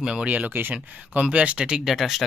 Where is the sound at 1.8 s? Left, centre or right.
Centre.